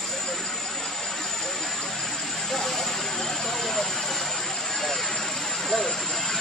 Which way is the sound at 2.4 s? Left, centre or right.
Centre.